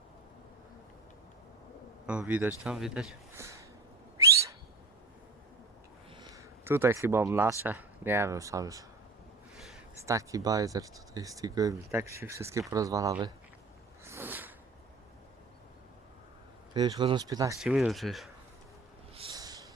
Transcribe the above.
O, widać tam, widać. Tutaj chyba nasze. Nie wiem sam już. Jest taki bajzer tutaj z tych gołębi. Tak się wszystkie porozwalały. To już chodzą z 15 minut przecież.